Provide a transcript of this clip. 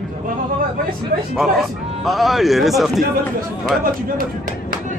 Va, va, va, va, Yacine, va, Yacine, va, Yacine. Ah, elle est sortie. Bien battu, Yacine. Bien battu, bien battu.